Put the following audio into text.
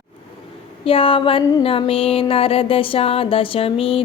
യാവന്ന may നരദശാ ദശമീ.